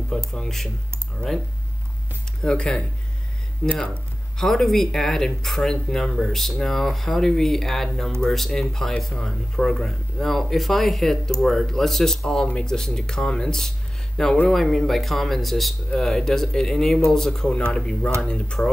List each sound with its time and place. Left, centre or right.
0.3 s speech: centre
2.4 s speech: centre
4.4 s speech: centre
14.5 s speech: centre